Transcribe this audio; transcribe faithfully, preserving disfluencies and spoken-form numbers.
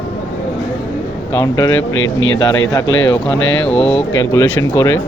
কাউন্টারে প্লেট নিয়ে দাঁড়িয়ে থাকলে ওখানে ও ক্যালকুলেশন করে।